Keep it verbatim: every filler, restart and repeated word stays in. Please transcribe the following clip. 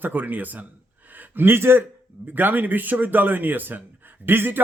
করে নিয়েছেন, নিজের গ্রামীণ বিশ্ববিদ্যালয় নিয়েছেন, ডিজিটাল।